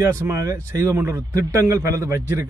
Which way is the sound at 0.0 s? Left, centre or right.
Right.